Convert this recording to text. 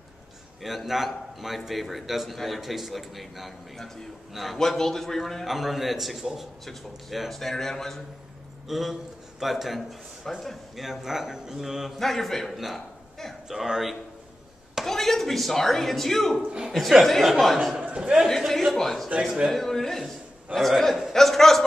Yeah, not my favorite. It doesn't really taste like an eggnog to me. Not to you. No. Okay. What voltage were you running at? I'm running it at 6 volts. 6 volts. Yeah. Standard atomizer? Mm-hmm. 510. 510. Yeah, not. Not your favorite. No. Yeah. Sorry. Don't you have to be sorry. It's you. It's your taste buds. Your taste buds. Thanks, man. That is what it is. That's All right. good. That's Crossbar.